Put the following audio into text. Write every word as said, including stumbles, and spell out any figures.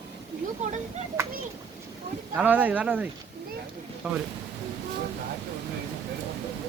അയ്യോ, കൊടുക്ക. നാളെ വന്നേ, നാളെ വന്നേ, ഇപ്പം വരും.